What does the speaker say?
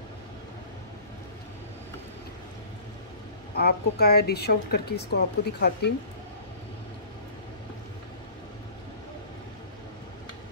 आपको कहा है डिश आउट करके इसको आपको दिखाती हूँ।